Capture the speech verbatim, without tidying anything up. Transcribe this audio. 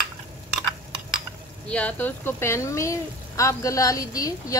या तो उसको पैन में आप गला लीजिए या।